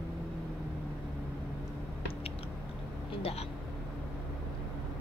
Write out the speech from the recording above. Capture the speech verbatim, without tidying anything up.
Да.